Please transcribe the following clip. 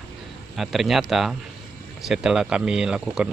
Nah, ternyata setelah kami lakukan